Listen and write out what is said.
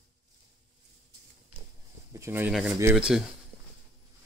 But you know you're not going to be able to.